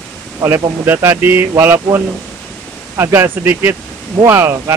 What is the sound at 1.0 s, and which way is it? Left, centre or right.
Speech, right.